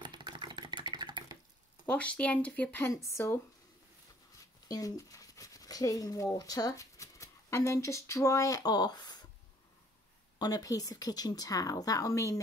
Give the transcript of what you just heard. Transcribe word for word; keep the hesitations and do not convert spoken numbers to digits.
Wash the end of your pencil in clean water and then just dry it off on a piece of kitchen towel. That'll mean